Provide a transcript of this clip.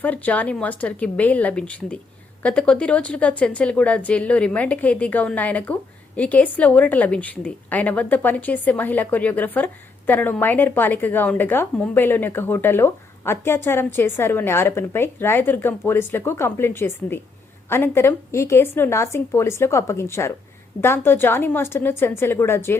Johnny master కి bail లభించింది. గత కొద్ది రోజులుగా చంచల్గూడ జైల్లో రిమాండ్ ఖైదీగా ఉన్న ఆయనకు ఈ కేసులో ఊరట లభించింది. ఆయన వద్ద పనిచేసే మహిళా కొరియోగ్రఫర్ తనను మైనర్ బాలికగా ఉండగా ముంబైలోని ఒక హోటల్లో అత్యాచారం చేశారు అనే ఆరోపణపై రాయదుర్గం పోలీసులకు కంప్లైంట్ చేసింది. అనంతరం ఈ కేసును నార్సింగ్ పోలీసులకు అప్పగించారు. దాంతో జానీ మాస్టర్ను చంచల్గూడ జైలు.